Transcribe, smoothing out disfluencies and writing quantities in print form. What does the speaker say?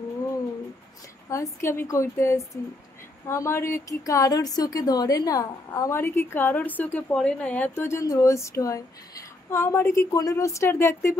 আজকে আমি কইতে আসি, আমার কি কারোর চোখে ধরে না? আমার কি কারোর চোখে পড়ে না? এতজন রোস্ট হয়, আমার কি কোনো রোস্টার দেখতে?